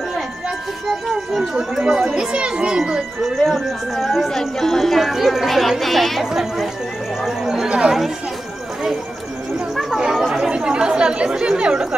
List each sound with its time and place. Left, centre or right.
1.5 s a child's voice: centre
3.4 s a child's voice: centre
10.3 s speech: centre